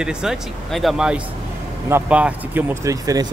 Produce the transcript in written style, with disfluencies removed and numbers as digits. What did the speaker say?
Interessante, ainda mais na parte que eu mostrei a diferença.